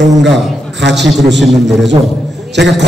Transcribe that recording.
여러분과 같이 부를 수 있는 노래죠. 제가.